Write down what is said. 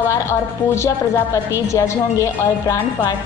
और पूजा प्रजापति जज होंगे और ब्रांड पार्टनर।